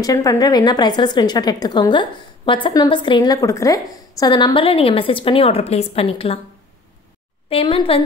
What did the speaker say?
Mention பண்ணுறேன். வேணா ப்ரைஸில் ஸ்க்ரீன்ஷாட் எடுத்துக்கோங்க. வாட்ஸ்அப் நம்பர் ஸ்க்ரீனில் கொடுக்குறேன். ஸோ அந்த நம்பரில் நீங்கள் மெசேஜ் பண்ணி ஆர்டர் ப்ளேஸ் பண்ணிக்கலாம். பேமெண்ட் வந்து